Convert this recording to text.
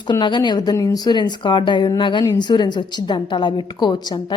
కున్నా కానీ ఎవరిదైనా ఇన్సూరెన్స్ కార్డు అయి ఉన్నా కానీ ఇన్సూరెన్స్ వచ్చిద్దంట, అలా పెట్టుకోవచ్చు అంట.